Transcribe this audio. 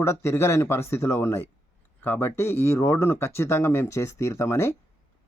కూడా తిరగలేని పరిస్థితిలో ఉన్నాయి. కాబట్టి ఈ రోడ్డును ఖచ్చితంగా మేము చేసి తీరుతామని.